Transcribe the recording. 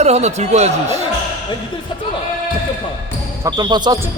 하나 들고 와야지. 아니 니들 샀잖아. 작전판. 작전판 쌌.